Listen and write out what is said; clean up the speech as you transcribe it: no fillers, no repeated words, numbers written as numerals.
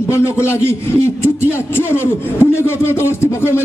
बन्नको लागि यी चुतिया चोरहरू कुनैको त अस्ति भर्खर।